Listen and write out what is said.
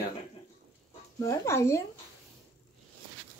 Bữa này.